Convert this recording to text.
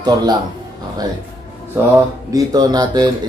Lang. Okay. So, dito natin.